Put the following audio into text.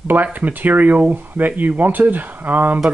black material that you wanted, but